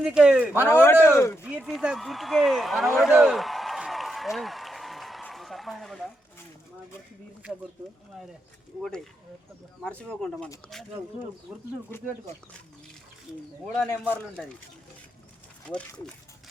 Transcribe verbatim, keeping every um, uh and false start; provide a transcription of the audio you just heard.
మన vote. Beer సీసా గుర్తుకే. మన ఓటు. తప్పని కూడా మన గుర్తు బీర్ సీసా గుర్తు. ఒకటి మర్చిపోకుండా మనం చూడు, గుర్తు చూడు, గుర్తు పెట్టుకో. మూడో నెంబర్లు ఉంటుంది. ఒత్తు.